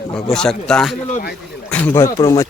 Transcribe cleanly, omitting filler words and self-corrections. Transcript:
बघू शकता, भरपूर.